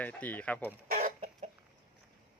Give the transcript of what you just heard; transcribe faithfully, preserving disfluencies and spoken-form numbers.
ตีครับผม